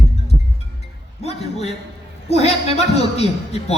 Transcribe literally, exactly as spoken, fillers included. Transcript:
มึงถือผู้เฮ็ด กูเฮ็ดไม่มาถือกติ อีป